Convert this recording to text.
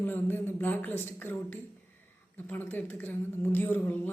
வந்து இந்த black colour sticker ஒட்டி அந்த பணத்தை எடுத்துக்கிறாங்க. இந்த முதியோர்கள்லாம்.